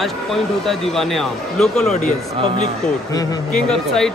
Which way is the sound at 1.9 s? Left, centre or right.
Left.